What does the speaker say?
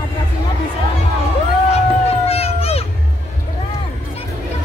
Atraksinya di sana. Keren.